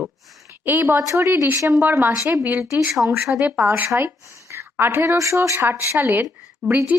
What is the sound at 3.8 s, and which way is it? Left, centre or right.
Speech, right.